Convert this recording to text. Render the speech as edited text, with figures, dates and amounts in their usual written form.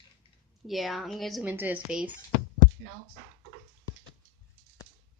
Yeah, I'm gonna zoom into his face. No.